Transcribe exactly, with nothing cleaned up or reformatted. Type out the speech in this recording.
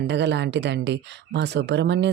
పండగ లాంటిదండి. మా సుబ్రహ్మణ్య.